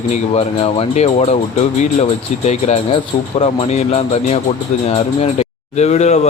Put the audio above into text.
Technique பாருங்கள். வண்டியை ஓட விட்டு வீட்டில் வச்சு தேய்க்கிறாங்க. சூப்பராக மணியெல்லாம் தனியாக கொட்டுதுங்க. அருமையான. இந்த வீடியோவில்.